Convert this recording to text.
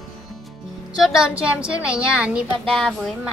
Chốt đơn cho em chiếc này nha, Nivada với mã.